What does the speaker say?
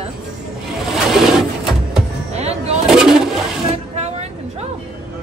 And golden power and control.